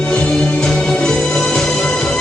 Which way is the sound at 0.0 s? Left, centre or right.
Centre.